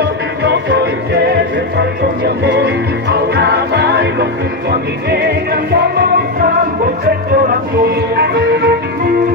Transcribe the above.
No porque me faltó mi amor, ahora bailo junto a mi negra, somos ambos de corazón.